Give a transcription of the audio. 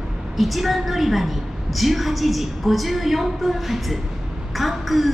1番乗り場に18時54分発関空。